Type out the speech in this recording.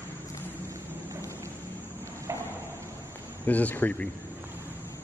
This is creepy.